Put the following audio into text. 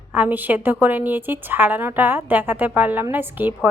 আমি সেদ্ধ করে নিয়েছি, ছাড়ানোটা দেখাতে পারলাম না, স্কিপ।